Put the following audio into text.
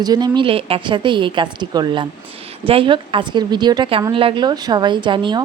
দুজনে মিলে একসাথেই এই কাজটি করলাম। যাই হোক, আজকের ভিডিওটা কেমন লাগলো সবাই জানিও।